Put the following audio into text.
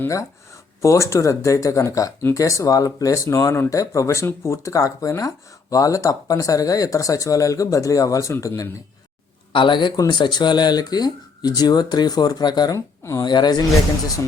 Post రద్దు అయితే కనుక, ఇన్ కేస్ వాళ్ళ ప్లేస్ నో అని ఉంటే, ప్రొబేషన్ పూర్తి కాకపోయినా వాళ్ళు తప్పనిసరిగా ఇతర సచివాలయాలకు బదిలీ అవ్వాల్సి ఉంటుందండి. అలాగే కొన్ని సచివాలయాలకి ఈ జీవో 34 ప్రకారం ఎరైజింగ్ వేకెన్సీస్.